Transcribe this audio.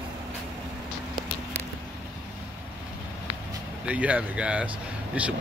There you have it, guys. It's your